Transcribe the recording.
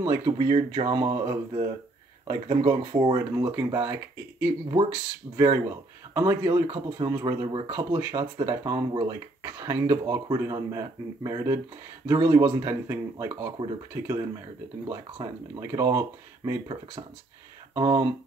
Like the weird drama of the, like, them going forward and looking back, it works very well. Unlike the other couple films where there were a couple of shots that I found were like kind of awkward and unmerited, there really wasn't anything like awkward or particularly unmerited in BlacKkKlansman. Like, it all made perfect sense.